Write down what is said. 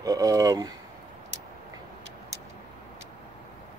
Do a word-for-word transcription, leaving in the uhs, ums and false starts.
Uh, um.